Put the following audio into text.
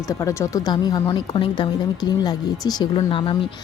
পারো, যত দামি হয়, অনেক অনেক দামি দামি ক্রিম লাগিয়েছি, সেগুলোর নাম আমি